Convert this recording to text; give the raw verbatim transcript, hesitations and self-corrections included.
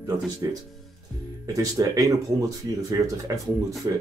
Dat is dit. Het is de één op honderdvierenveertig F.